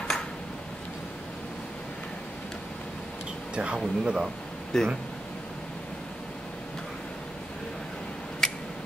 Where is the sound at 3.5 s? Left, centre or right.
Right.